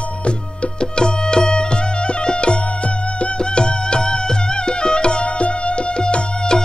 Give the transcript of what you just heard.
(no speech)